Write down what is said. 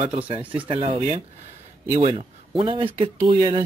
O sea, está instalado bien. Y bueno, una vez que tú ya lo